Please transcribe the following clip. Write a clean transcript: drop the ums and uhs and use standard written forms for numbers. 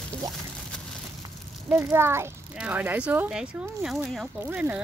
Dạ. Được rồi. Rồi để xuống. Để xuống nhổ cũ lên nữa.